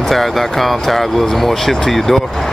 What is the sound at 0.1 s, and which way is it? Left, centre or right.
Speech, centre.